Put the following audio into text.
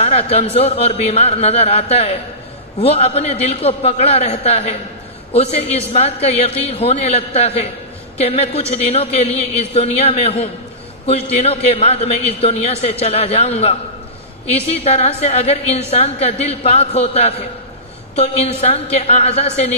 कमज़ोर और बीमार नज़र आता है, वो अपने दिल को पकड़ा रहता है। उसे इस बात का यकीन होने लगता है कि मैं कुछ दिनों के लिए इस दुनिया में हूँ, कुछ दिनों के बाद मैं इस दुनिया से चला जाऊँगा। इसी तरह से अगर इंसान का दिल पाक होता है तो इंसान के आज़ा से।